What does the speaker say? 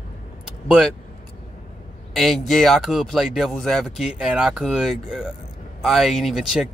But, and yeah, I could play devil's advocate, and I ain't even checked.